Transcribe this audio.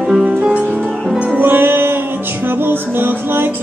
Where troubles melt like